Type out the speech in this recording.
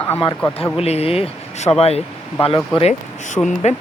আমার কথাগুলি সবাই ভালো করে শুনবেন।